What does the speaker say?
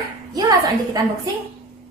Yuk langsung aja kita unboxing.